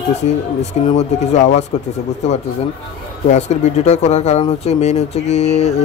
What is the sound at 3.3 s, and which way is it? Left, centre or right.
Speech, left.